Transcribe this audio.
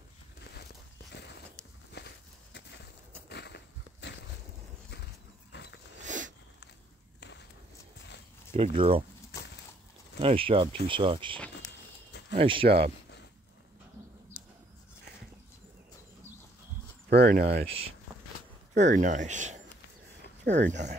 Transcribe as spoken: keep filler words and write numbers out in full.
Good girl. Nice job, Two Socks. Nice job. Very nice. Very nice. Very nice.